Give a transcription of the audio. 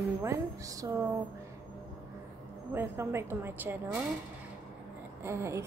Everyone, so welcome back to my channel. If